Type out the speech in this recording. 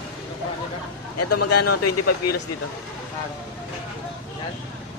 Ito magkano 25 kilos dito? Yan.